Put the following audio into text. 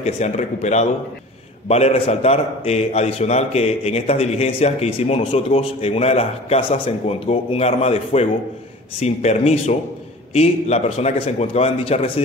Que se han recuperado. Vale resaltar, adicional, que en estas diligencias que hicimos nosotros, en una de las casas se encontró un arma de fuego sin permiso y la persona que se encontraba en dicha residencia.